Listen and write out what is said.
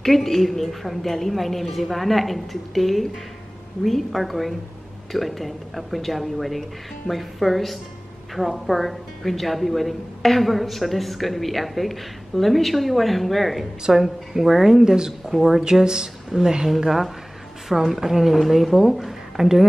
Good evening from Delhi. My name is Ivana and today we are going to attend a Punjabi wedding. My first proper Punjabi wedding ever, so this is going to be epic. Let me show you what I'm wearing. So I'm wearing this gorgeous lehenga from Rene Label. I'm doing